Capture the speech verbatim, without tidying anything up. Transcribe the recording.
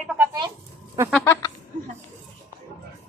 Kape?